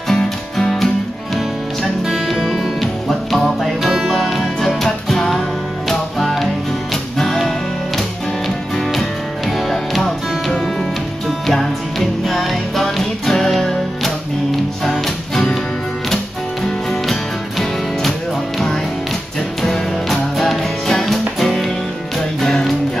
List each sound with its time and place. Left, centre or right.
0.1 s music: centre
2.0 s music: centre
16.6 s music: centre
19.6 s music: centre